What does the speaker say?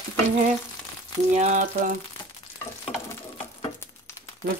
चुके हैं। यहाँ आप।